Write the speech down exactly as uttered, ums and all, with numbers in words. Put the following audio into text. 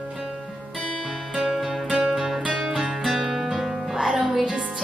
Why don't we just